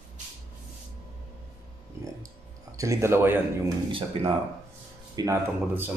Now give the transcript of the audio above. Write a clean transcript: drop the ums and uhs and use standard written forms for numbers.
Yan. Actually, dalawa yan. Yung isa pinatong ko dun sa